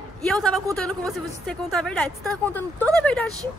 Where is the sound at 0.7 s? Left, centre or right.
Centre.